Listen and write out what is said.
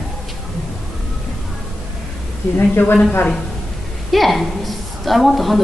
Do you think you'll win it, Paddy? Yeah, I want the 100.